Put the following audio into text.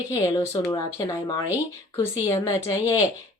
ခဲ့တယ်လို့ဆိုလိုတာဖြစ်နိုင်ပါတယ်။ခုစီယံမှတ်တမ်းရဲ့